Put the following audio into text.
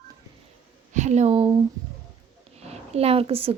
Hello, എല്ലാവർക്കും.